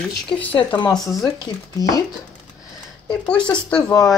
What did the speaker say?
Вся эта масса закипит и пусть остывает.